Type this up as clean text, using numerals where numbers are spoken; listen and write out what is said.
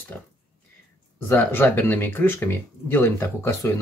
За жаберными крышками делаем такой косой.